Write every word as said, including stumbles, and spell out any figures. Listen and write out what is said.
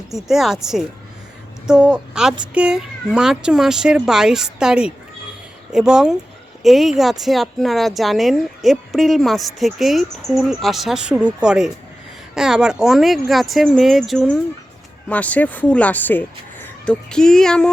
আছে। তো আজকে মার্চ মাসের বাইশ তারিখ এবং এই গাছে আপনারা জানেন এপ্রিল মাস থেকেই ফুল আসা শুরু করে। হ্যাঁ, আবার অনেক গাছে মে জুন মাসে ফুল আসে। তো কি এমন